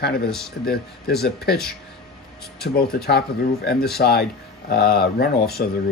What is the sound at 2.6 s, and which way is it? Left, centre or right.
Speech, left.